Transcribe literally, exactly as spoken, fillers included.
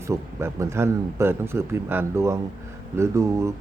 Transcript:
สุขแบบเหมือนท่านเปิดหนังสือพิมพ์อ่านดวง หรือดู